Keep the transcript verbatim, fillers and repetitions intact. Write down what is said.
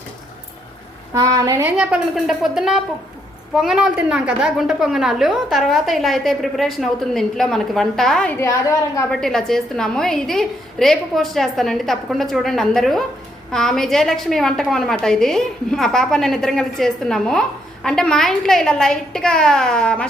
ఆ, నేనేం చెప్పాలనుకుంటే పొద్దున్న పొ- పొంగనాలు తిన్నాం కదా, గుంట పొంగనాలు. తర్వాత ఇలా అయితే ప్రిపరేషన్ అవుతుంది ఇంట్లో మనకి వంట. ఇది ఆదివారం కాబట్టి ఇలా చేస్తున్నాము. ఇది రేపు పోస్ట్ చేస్తానండి, తప్పకుండా చూడండి అందరూ. ఆ, మీ జయలక్ష్మి వంటకం అనమాట ఇది. మా పాప నేను ఇద్దరం కలిసి చేస్తున్నాము. అంటే మా ఇంట్లో ఇలా లైట్గా.